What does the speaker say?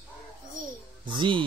Z. Z.